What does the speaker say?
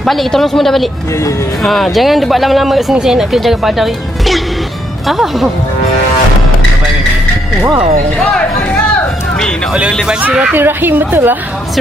Balik, kita orang semua dah balik. Ya. Ha, jangan buat lama-lama kat sini, saya nak kena jaga badan. Ah. Wow. Mi nak oleh-oleh balik. Silaturahim betul lah.